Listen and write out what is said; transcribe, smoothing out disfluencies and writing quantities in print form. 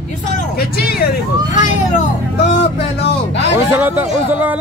Y solo. ¡Que chille, dijo! ¡Jairo! ¡Tópelo! Un solo.